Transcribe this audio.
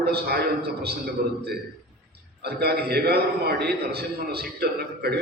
ಸಾಯುವಂಥ ಪ್ರಸಂಗ ಬರುತ್ತೆ. ಅದಕ್ಕಾಗಿ ಹೇಗಾದರೂ ಮಾಡಿ ನರಸಿಂಹನ ಸಿಟ್ಟನ್ನು ಕಡಿಮೆ.